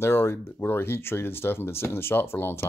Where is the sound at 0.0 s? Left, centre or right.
Left.